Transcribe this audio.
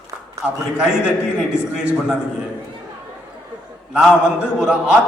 அப்படி கை தட்டி என்னை டிஸ்கரேஜ் பண்ணாதீங்க. நான் வந்து ஒரு.